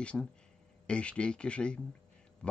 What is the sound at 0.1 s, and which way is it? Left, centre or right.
Speech, centre.